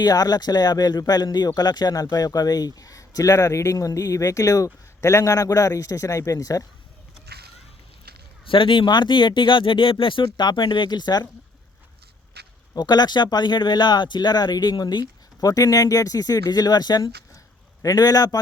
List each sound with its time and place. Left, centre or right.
0.0 s speech: left
8.4 s speech: left
12.7 s speech: left